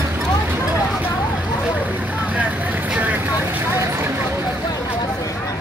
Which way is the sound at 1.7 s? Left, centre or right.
Right.